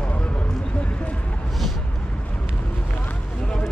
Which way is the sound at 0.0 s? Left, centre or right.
Left.